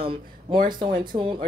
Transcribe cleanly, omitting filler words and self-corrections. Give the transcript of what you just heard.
more so in tune or